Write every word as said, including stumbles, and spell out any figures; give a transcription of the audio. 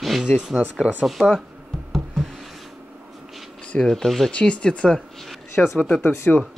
Здесь у нас красота. Все это зачистится. Сейчас вот это все.